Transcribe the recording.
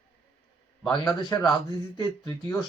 বাংলাদেশের রাজনীতিতে তৃতীয়।